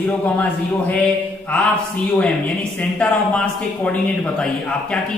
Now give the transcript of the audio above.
0, 0 है। आप COM यानी centre of mass के कोऑर्डिनेट बताइए। आप क्या।